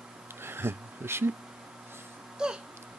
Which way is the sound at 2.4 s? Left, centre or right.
Centre.